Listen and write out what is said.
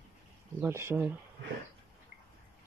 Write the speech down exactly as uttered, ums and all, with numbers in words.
Большая.